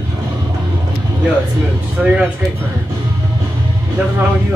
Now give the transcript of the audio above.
No, it's smooth. Just tell her you're not straight for her. There's nothing wrong with you.